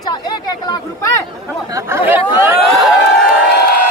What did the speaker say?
1-1 लाख रुपए।